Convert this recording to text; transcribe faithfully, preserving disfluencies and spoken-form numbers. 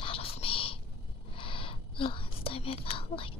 Out of me. The last time I felt like